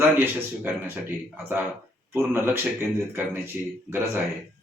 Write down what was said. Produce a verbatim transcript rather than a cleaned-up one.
यशस्वी करण्यासाठी आता पूर्ण लक्ष केंद्रित करण्याची गरज आहे.